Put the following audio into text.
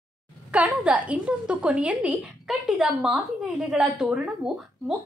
ಕಣದ ಇನ್ನೊಂದು ಕೊನೆಯಲ್ಲಿ ಕಟ್ಟಿದ ಮಾವಿನ ಎಲೆಗಳ ತೋರಣವು.